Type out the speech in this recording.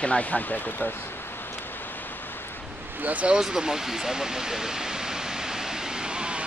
Eye contact with us. That's how I was with the monkeys. I wouldn't look at it.